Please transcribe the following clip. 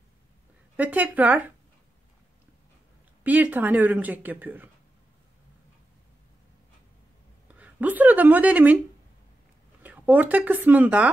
Ve tekrar bir tane örümcek yapıyorum. Bu sırada modelimin orta kısmında